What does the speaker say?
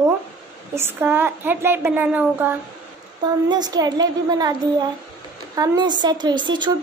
इसका हेडलाइट बनाना होगा। तो हमने उसकी हेडलाइट भी बना दी है। हमने इससे थोड़ी सी छोटी।